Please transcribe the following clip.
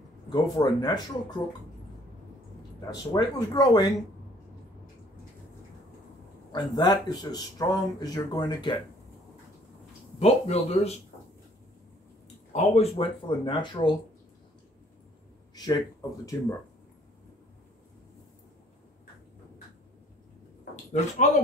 Go for a natural crook. That's the way it was growing. And that is as strong as you're going to get. Boat builders always went for the natural shape of the timber. There's other